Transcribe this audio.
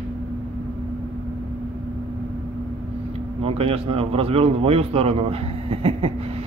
Но он, конечно, развернут в мою сторону.